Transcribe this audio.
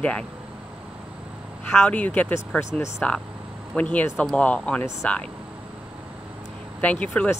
Day. How do you get this person to stop when he has the law on his side? Thank you for listening.